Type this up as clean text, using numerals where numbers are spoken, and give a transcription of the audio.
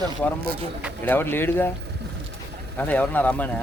పోరంబోకు ఇక్కడ ఎవరు లేడుగా, అంటే ఎవరన్నా రమ్మనా?